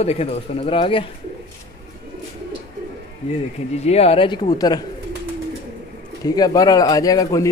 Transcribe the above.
देखें दोस्तों, नज़र आ गया। ये देखें जी, ये आ रहा है जी कबूतर, ठीक है, बहरहाल आ जाएगा, कोई नहीं।